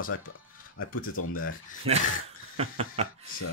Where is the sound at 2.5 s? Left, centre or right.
Centre.